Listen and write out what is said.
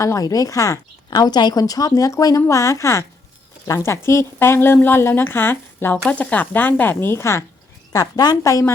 อร่อยด้วยค่ะ เอาใจคนชอบเนื้อกล้วยน้ำว้าค่ะ หลังจากที่แป้งเริ่มร่อนแล้วนะคะ เราก็จะกลับด้านแบบนี้ค่ะ กลับด้านไปมา